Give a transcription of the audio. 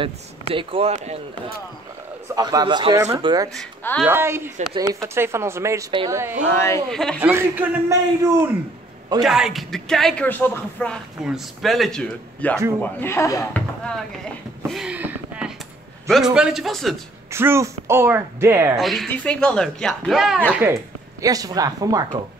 Het decor en waar Achter de we alles schermen. Gebeurt. Hi. Het zijn twee van onze medespelers. Hi. Jullie kunnen meedoen! Oh ja. Kijk, de kijkers hadden gevraagd voor een spelletje. Ja, kom maar. Ja. Oké. Welk spelletje was het? Truth or Dare? Oh, die vind ik wel leuk, ja. Ja? Oké, eerste vraag van Marco.